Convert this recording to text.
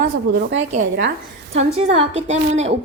나와서 보도록 할게요, 얘들아. 전치사 왔기 때문에.